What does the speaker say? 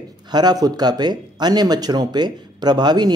हरा फुदका पे, अन्य मच्छरों पे प्रभावी।